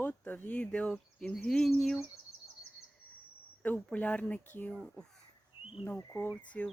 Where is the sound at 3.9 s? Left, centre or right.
Centre.